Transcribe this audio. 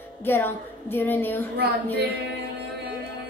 Get on, do the new, Run. New.